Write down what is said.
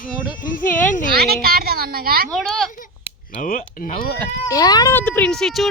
3. Princi ఏంది? ఆడదామన్నగా. 3. నవ్వు నవ్వు. ఏడవద్దు ప్రిన్సీ, చూడు.